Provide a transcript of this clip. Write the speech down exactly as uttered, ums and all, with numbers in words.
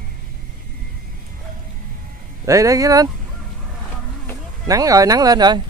Đi đi ghé lên. Nắng rồi, nắng lên rồi.